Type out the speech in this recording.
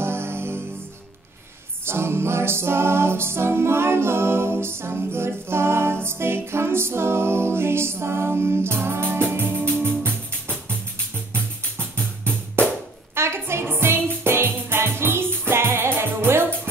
Some are soft, some are low, some good thoughts, they come slowly sometimes. I could say the same thing that he said and will.